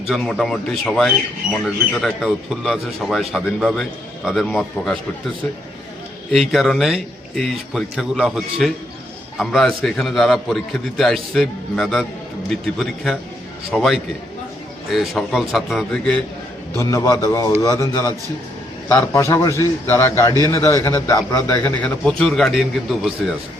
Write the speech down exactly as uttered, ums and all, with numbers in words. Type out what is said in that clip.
জন মোটামুটি সবাই মনের ভিতরে একটা উৎফুল্ল আছে, সবাই স্বাধীনভাবে তাদের মত প্রকাশ করতেছে। এই কারণেই এই পরীক্ষাগুলো হচ্ছে। আমরা আজকে এখানে যারা পরীক্ষা দিতে আসছে মেধা বৃত্তি পরীক্ষা, সবাইকে, এ সকল ছাত্রছাত্রীকে ধন্যবাদ এবং অভিবাদন জানাচ্ছি। তার পাশাপাশি যারা গার্ডিয়ানেরা এখানে, আপনারা দেখেন এখানে প্রচুর গার্ডিয়ান কিন্তু উপস্থিত আছে।